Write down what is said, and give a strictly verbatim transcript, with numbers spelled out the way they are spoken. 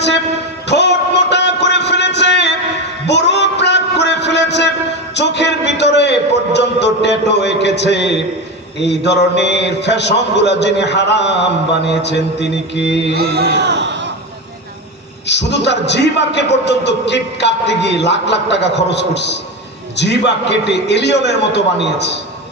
ঠোঁট মোটা করে ফেলেছে, বড় প্লাক করে ফেলেছে, চোখের ভিতরে পর্যন্ত ট্যাটু এঁকেছে। এই ধরনের ফ্যাশনগুলা যিনি হারাম বানিয়েছেন তিনি কি? শুধু তার জিহ্বাকে পর্যন্ত কেট কাটতে গিয়ে লাখ লাখ টাকা খরচ করছে, জিহ্বা কেটে এলিয়নের মতো বানিয়েছে।